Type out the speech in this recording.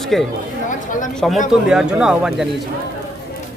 সমর্থন দেওয়ার জন্য আহ্বান জানিয়েছি।